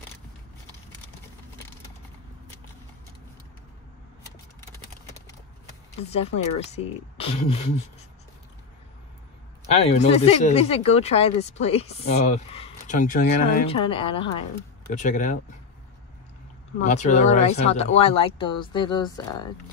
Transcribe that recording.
It's definitely a receipt. I don't even know what this is. They said go try this place. Chung Chun Anaheim. Chung Chun Anaheim. Go check it out. Mozzarella rice hot dog. Oh, I like those. They're those.